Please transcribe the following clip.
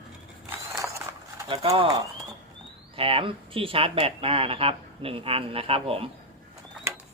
แล้วก็ แถมที่ชาร์จแบตมานะครับ 1 อันนะครับผม